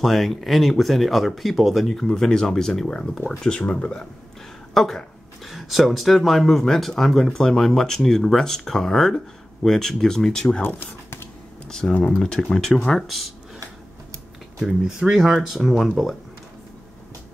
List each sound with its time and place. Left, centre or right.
0.0 s speech: centre
4.7 s speech: centre
10.6 s speech: left
11.6 s a sound: centre
12.1 s speech: centre
14.6 s speech: centre